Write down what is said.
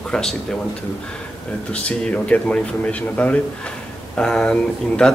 Crush it, they want to see or get more information about it. And in that